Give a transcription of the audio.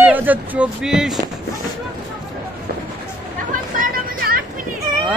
2024। এখন 12টা বাজে 8 মিনিট।